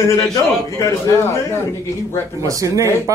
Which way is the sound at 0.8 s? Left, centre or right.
Left.